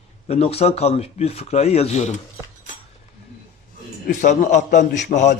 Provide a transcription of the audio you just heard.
Ve noksan kalmış bir fıkrayı yazıyorum. Üstadın attan düşme.